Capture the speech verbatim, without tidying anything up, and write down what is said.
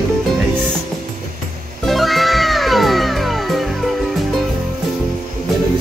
Guys.